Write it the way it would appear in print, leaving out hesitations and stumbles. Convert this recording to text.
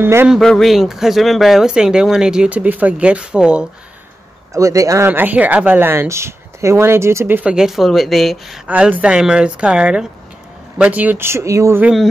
Remembering, because remember I was saying they wanted you to be forgetful with the I hear avalanche. They wanted you to be forgetful with the Alzheimer's card, but you.